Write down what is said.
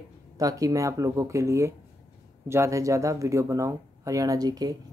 ताकि मैं आप लोगों के लिए ज़्यादा से ज़्यादा वीडियो बनाऊं हरियाणा जीके।